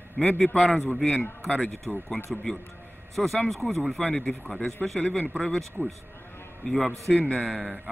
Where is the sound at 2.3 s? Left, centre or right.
Centre.